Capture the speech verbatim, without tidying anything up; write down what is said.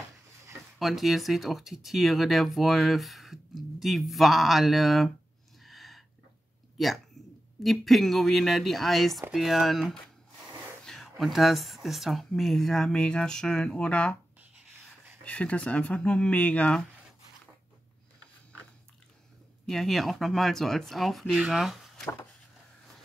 Und ihr seht auch die Tiere, der Wolf, die Wale, ja, die Pinguine, die Eisbären. Und das ist doch mega, mega schön, oder? Ich finde das einfach nur mega. Ja, hier auch nochmal so als Aufleger.